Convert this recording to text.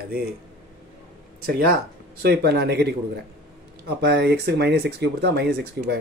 சரியா? ஸோ இப்போ நான் நெகட்டிவ் கொடுக்குறேன். அப்போ எக்ஸுக்கு minus X cube கொடுத்தா minus X cube.